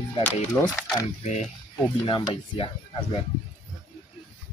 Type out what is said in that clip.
That they lost, and the OB number is here as well.